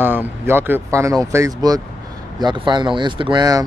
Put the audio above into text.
Y'all could find it on Facebook. Y'all can find it on Instagram.